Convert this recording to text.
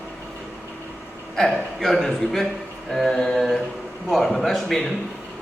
Evet, gördüğünüz gibi bu arkadaş benim.